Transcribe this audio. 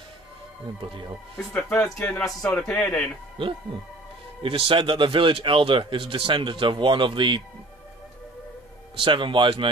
Oh, bloody hell. This is the first game the Master Sword appeared in. It is said that the village elder is a descendant of one of the seven wise men.